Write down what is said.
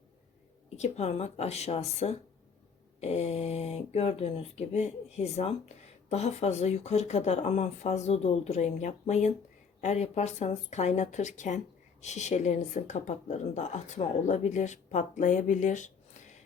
İki parmak aşağısı gördüğünüz gibi hizam. Daha fazla yukarı kadar aman fazla doldurayım yapmayın. Eğer yaparsanız kaynatırken şişelerinizin kapaklarında atma olabilir, patlayabilir.